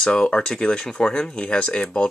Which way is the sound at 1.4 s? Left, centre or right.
Left.